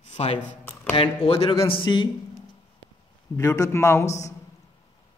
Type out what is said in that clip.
5. And over there you can see Bluetooth mouse.